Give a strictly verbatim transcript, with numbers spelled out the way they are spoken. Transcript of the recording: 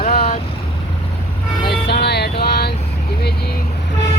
Bharat Mehsana advance imaging.